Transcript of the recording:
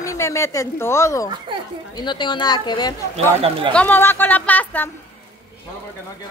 A mí me meten todo y no tengo nada que ver. Mira, Camila. ¿Cómo va con la pasta? Solo porque no quiero.